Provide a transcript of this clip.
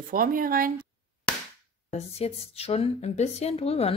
Form hier rein. Das ist jetzt schon ein bisschen drüber, ne?